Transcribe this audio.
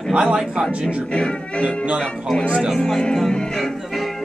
I like hot ginger beer, the non-alcoholic stuff. Or I mean, like the.